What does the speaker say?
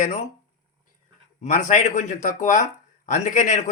మన సైడ్ కొంచెం తక్కువ, అందుకే నేను.